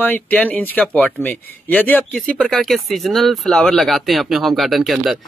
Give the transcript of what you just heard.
10 inch का pot में। यदि आप किसी प्रकार के सीजनल फ्लावर लगाते हैं अपने होम गार्डन के अंदर,